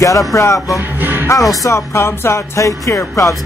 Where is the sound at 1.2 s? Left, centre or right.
Left.